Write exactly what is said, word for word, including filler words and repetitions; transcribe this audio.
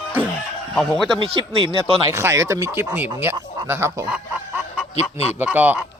ของผมก็จะมีคลิปหนีบเนี่ยตัวไหนไข่ก็จะมีคลิปหนีบอย่างเงี้ยนะครับผม คลิปหนีบแล้วก็